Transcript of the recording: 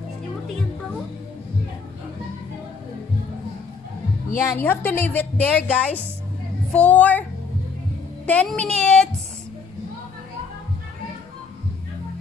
Yan, you have to leave it there, guys, for 10 minutes.